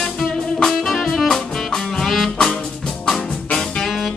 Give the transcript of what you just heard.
(no speech)